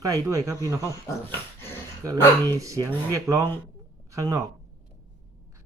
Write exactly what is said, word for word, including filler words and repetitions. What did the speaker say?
กล้ด้วยครับพี่น้อง ก็เลยมีเสียงเรียกร้องข้างนอก